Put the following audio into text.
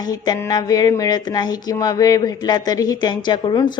त्यांना वेळ मिळत नाही किंवा वेळ भेटला तरीही त्यांच्याकडून.